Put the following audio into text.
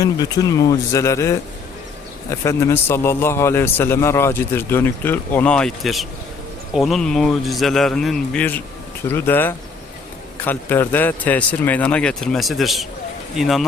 Bütün mucizeleri Efendimiz sallallahu aleyhi ve selleme racidir, dönüktür, ona aittir. Onun mucizelerinin bir türü de kalplerde tesir meydana getirmesidir. İnanan